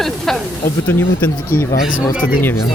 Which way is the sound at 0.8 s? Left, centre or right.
Left.